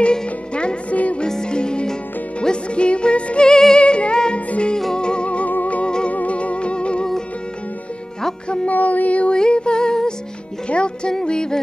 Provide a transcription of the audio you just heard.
Nancy Whiskey, whiskey, whiskey, Nancy, oh. Now come all ye weavers, ye Kelton weavers.